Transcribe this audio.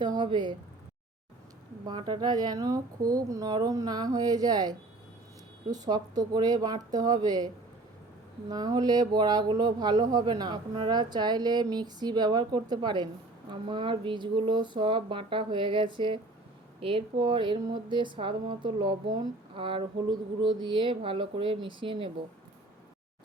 হবে। বাটাটা যেন খুব নরম না হয়ে যায়, একটু শক্ত করে বাটতে হবে, না হলে বড়াগুলো ভালো হবে না। আপনারা চাইলে মিক্সি ব্যবহার করতে পারেন। আমার বীজগুলো সব বাটা হয়ে গেছে। এরপর এর মধ্যে স্বাদ মতো লবণ আর হলুদ গুঁড়ো দিয়ে ভালো করে মিশিয়ে নেব।